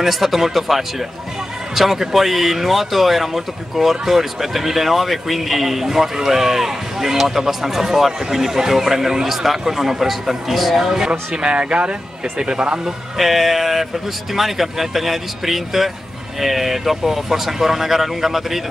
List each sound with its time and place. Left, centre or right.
0.0 s speech: centre
11.1 s speech: right
13.2 s speech: centre